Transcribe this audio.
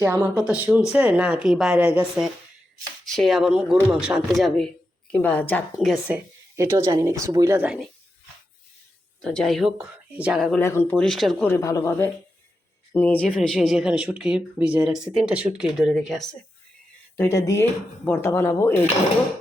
সে আমার কথা শুনছে না কি বাইরে গেছে, সে আবার গরু মাংস আনতে যাবে কিংবা গেছে, এটাও জানি না, কিছু বইলা যায়নি। তো যাই হোক, এই জায়গাগুলো এখন পরিষ্কার করে ভালোভাবে নিয়ে যেয়ে ফ্রেশ হয়ে যেখানে শুটকি ভিজিয়ে রাখছি, তিনটা শুটকি ধরে রেখে আছে। তো এটা দিয়ে ভর্তা বানাবো এই জন্য।